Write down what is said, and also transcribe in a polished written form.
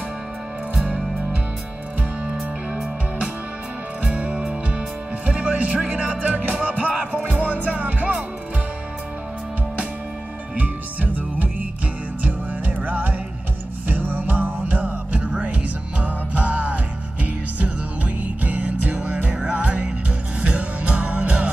If anybody's drinking out there, get them up high for me one time. Come on. Here's to the weekend, doing it right. Fill 'em on up and raise 'em up high. Here's to the weekend, doing it right. Fill 'em on up.